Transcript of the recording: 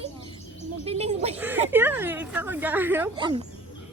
Mabiling ba yan? Yeah, ikaw ko dyan.